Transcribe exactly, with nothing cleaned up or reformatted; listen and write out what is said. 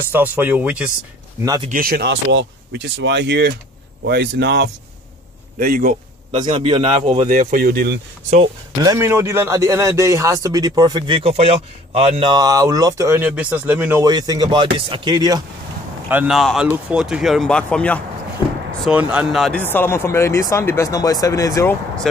Stuff for you, which is navigation as well, which is right here. Where is the nav? There you go. That's gonna be your nav over there for you, Dylan. So let me know, Dylan. At the end of the day, it has to be the perfect vehicle for you. And uh, I would love to earn your business. Let me know what you think about this Acadia. And uh, I look forward to hearing back from you. So, and uh, this is Solomon from L A Nissan. The best number is seven eight zero, seven.